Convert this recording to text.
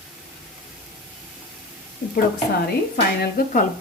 ఇప్పుడు ఒకసారి ఫైనల్గా.